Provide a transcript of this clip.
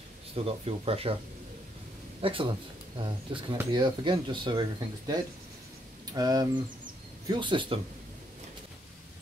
Still got fuel pressure. Excellent. Disconnect the earth again just so everything's dead. Fuel system.